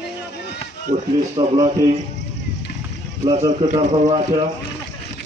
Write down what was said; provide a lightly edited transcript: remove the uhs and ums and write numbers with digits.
उत्कृष्ट ब्लकिङ प्लाचरको तर्फबाट।